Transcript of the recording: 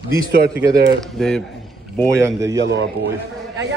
These two are together, the boy and the yellow are boy.